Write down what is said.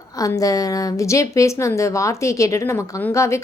அந்த விஜய் பேசின அந்த வார்த்தையை கேட்டுட்டு நம்ம கங்காவே.